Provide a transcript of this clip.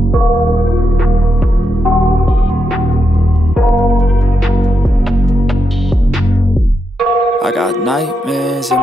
I got nightmares in